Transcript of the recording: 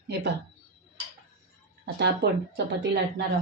हे पहा, आता आपण चपाती लाटणार आहोत.